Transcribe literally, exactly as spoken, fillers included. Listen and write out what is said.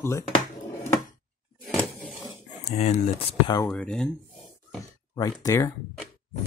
And let's power it in right there.